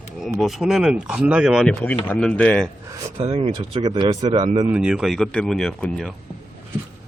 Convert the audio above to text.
뭐 손해는 겁나게 많이 보긴 봤는데 사장님이 저쪽에다 열쇠를 안 넣는 이유가 이것 때문이었군요.